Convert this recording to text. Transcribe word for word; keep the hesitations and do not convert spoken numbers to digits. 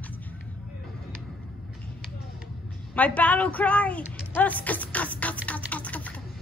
My battle cry!